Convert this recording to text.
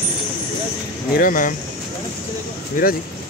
Meera ma'am, Meera ji.